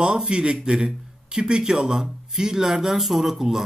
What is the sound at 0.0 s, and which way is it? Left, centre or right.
A man's voice, centre.